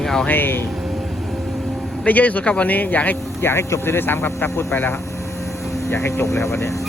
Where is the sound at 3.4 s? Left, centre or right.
Left.